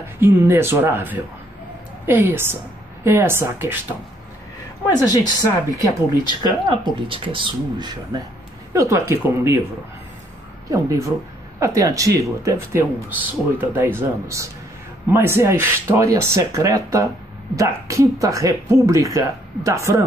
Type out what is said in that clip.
Inexorável. É essa a questão. Mas a gente sabe que a política é suja, né? Eu estou aqui com um livro, que é um livro até antigo, deve ter uns 8 a 10 anos, mas é a História Secreta da Quinta República da França.